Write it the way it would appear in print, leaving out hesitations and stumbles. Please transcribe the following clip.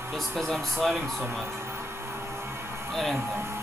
Just because I'm sliding so much. Get in there.